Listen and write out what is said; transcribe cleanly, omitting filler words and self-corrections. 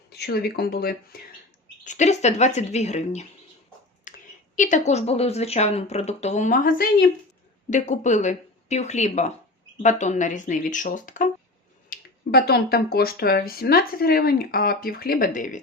З чоловіком були 422 гривні. І також були у звичайному продуктовому магазині, де купили півхліба, батон нарізний від Шостка. Батон там коштує 18 гривень, а півхліба 9.